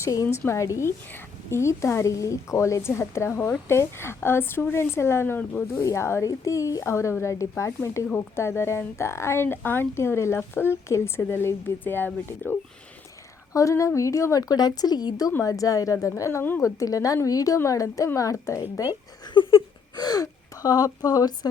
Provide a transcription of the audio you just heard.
Change ಮಾಡಿ ಈ ದಾರೀಲಿ college ಹತ್ತಿರ ಹೊರಟೆ. ಸ್ಟೂಡೆಂಟ್ಸ್ ಎಲ್ಲ ನೋಡ್ಬೋದು ಯಾವ ರೀತಿ ಅವರವರ ಡಿಪಾರ್ಟ್ಮೆಂಟಿಗೆ ಹೋಗ್ತಾ ಇದ್ದಾರೆ ಅಂತ. ಆ್ಯಂಡ್ ಆಂಟಿಯವರೆಲ್ಲ ಫುಲ್ ಕೆಲಸದಲ್ಲಿ ಬ್ಯುಸಿ ಆಗಿಬಿಟ್ಟಿದ್ರು. ಅವ್ರನ್ನ ವೀಡಿಯೋ ಮಾಡ್ಕೊಂಡು, ಆ್ಯಕ್ಚುಲಿ ಇದು ಮಜಾ ಇರೋದಂದರೆ ನಂಗೆ ಗೊತ್ತಿಲ್ಲ, ನಾನು ವೀಡಿಯೋ ಮಾಡಂತೆ ಮಾಡ್ತಾಯಿದ್ದೆ. ಪಾಪ ಅವ್ರು.